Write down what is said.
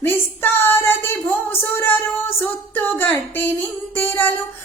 ವಿಸ್ತಾರದಿ ಭೂಸುರರು ಸುತ್ತುಗಟ್ಟಿ ನಿಂತಿರಲು.